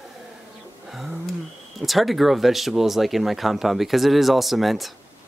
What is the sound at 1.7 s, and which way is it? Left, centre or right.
Speech, centre.